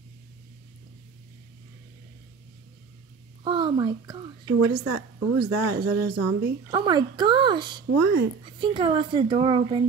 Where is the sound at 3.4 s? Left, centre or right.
Centre.